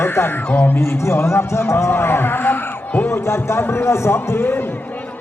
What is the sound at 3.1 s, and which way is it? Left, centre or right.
A man's voice, left.